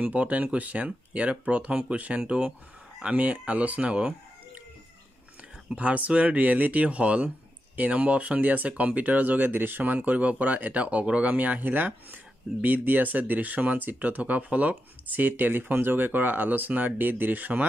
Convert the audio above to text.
Important question. ইয়াৰে প্ৰথম কুৱেশ্যনটো আমি আলোচনা কৰোঁ। ভাৰ্চুৱেল ৰিয়েলিটি হ'ল, এ নম্বৰ অপশ্যন দি আছে কম্পিউটাৰৰ যোগে দৃশ্যমান কৰিব পৰা এটা অগ্ৰগামী আহিলা, বি দি আছে দৃশ্যমান চিত্ৰ থকা ফলক, চি টেলিফোন যোগে কৰা আলোচনা, ডি দৃশ্যমান।